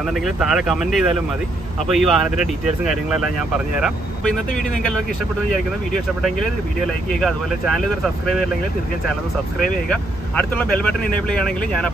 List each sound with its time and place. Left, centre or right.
0.1 s speech: centre
7.1 s speech: centre
9.6 s speech: centre